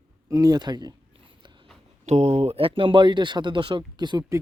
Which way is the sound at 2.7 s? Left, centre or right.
Right.